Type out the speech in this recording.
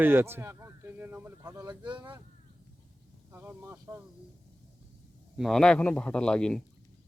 হয়ে যাচ্ছে। এখন ট্রেনে নামলে ভাড়া লাগছে না, এখন মাছ সব। না না, এখনো ভাটা লাগেনি।